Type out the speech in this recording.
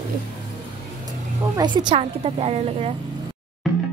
वो वैसे चांद कितना प्यारा लग रहा है।